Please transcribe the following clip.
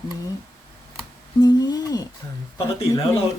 นี้ นี่ ใช่ปกติแล้วเรา